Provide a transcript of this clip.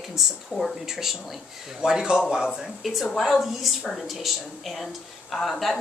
Can support nutritionally. Why do you call it Wild Thing? It's a wild yeast fermentation, and that